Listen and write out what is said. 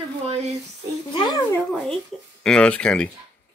Boys. Is that a real egg? No, it's candy.